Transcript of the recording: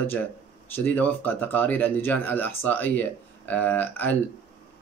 شديدة وفق تقارير اللجان الإحصائية.